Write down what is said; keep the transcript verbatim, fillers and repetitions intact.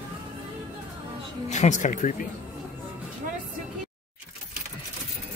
That one's kind of creepy.